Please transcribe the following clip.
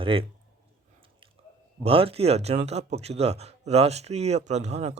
ಭಾರತೀಯ ಜನತಾ ಪಕ್ಷದ ರಾಷ್ಟ್ರೀಯ ಪ್ರಧಾನ.